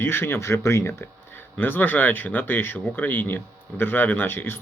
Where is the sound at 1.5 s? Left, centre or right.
Left.